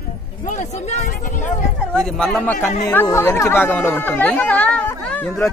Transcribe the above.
ఇది మల్లమ్మ కన్నీరు వెనక భాగంలో ఉంటుంది. ఇందులో.